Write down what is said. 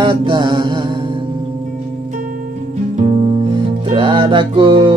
Trada.